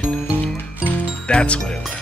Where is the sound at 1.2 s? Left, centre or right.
Left.